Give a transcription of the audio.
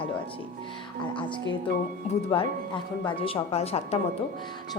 ভালো আছি। আর আজকে তো বুধবার, এখন বাজে সকাল 7টা মতো।